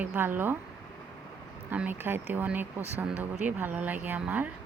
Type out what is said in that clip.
ভালো, আমি খাইতে অনেক পছন্দ করি, ভালো লাগে আমার।